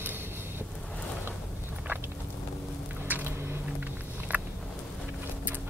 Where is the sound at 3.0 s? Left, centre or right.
Right.